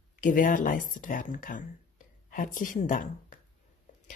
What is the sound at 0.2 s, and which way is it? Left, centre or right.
Speech, left.